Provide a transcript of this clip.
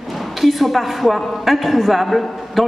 Qui sont parfois introuvables dans